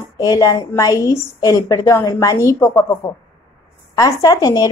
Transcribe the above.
el maíz, el maní poco a poco, hasta tener